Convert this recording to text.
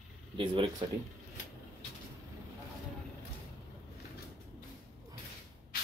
Disc ब्रेकसाठी.